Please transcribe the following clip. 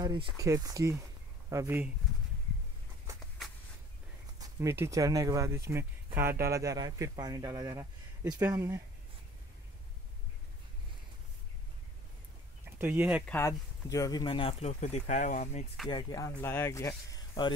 और इस खेत की अभी मिट्टी चढ़ने के बाद इसमें खाद डाला जा रहा है, फिर पानी डाला जा रहा है। इस पे हमने तो ये है खाद जो अभी मैंने आप लोगों को दिखाया, वहाँ मिक्स किया गया, लाया गया। और।